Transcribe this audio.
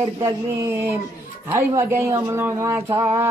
תגלים, היי וגיום לא.